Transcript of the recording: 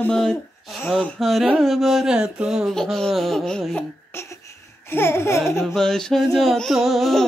আমার সব হারাবার এত ভয়, ভালোবাসা যত।